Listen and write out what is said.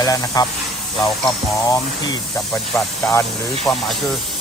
แล้วนะครับ เราก็พร้อมที่จะปฏิบัติการหรือความหมายคือ